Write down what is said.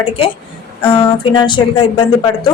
ఇప్పటికే ఫినాన్షియల్గా ఇబ్బంది పడుతూ.